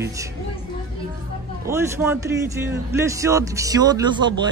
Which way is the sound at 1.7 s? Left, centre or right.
Centre.